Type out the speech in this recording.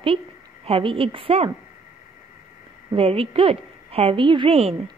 Heavy exam. Very good. Heavy rain.